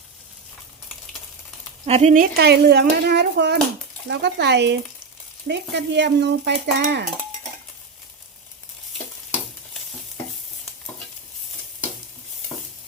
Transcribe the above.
ทีนี้ไก่เหลืองแล้วนะคะทุกคน เราก็ใส่ พริกกระเทียมลงไปจ้า